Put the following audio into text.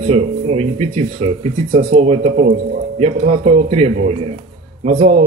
Ну, и не петицию, петиция слово это просьба. Я подготовил требования. Назвал.